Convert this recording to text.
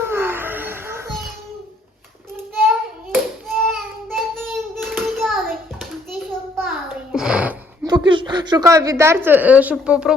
Поки шукав відерце, щоб попробувати.